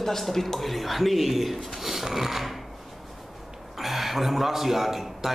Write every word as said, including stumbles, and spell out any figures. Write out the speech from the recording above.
Tästä pikkuhiljaa. Niin. Olihan mun asiaakin. Tai